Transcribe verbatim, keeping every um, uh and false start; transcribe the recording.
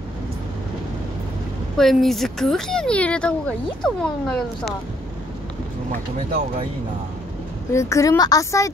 これ水空気に入れた方がいいと思うんだけどさ。まあ止めた方がいいな。これ車浅い。